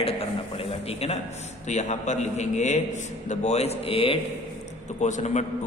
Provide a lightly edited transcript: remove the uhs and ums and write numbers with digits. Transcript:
करना पड़ेगा, ठीक है ना। तो यहाँ पर लिखेंगे the boys eight, तो क्वेश्चन नंबर 2।